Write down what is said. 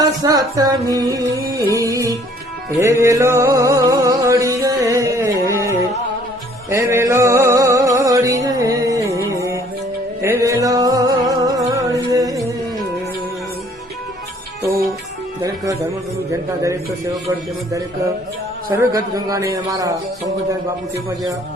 સતની એ વેલોડી રે, એ વેલોડી રે, એ વેલોડી રે. તો દરેક ધર્મપ્રેમી જનતા, દરેક સેવકગણ તેમજ દરેક સર્વે ગત ગંગાને અમારા શંકરાચાર્ય બાપુ તેમજ.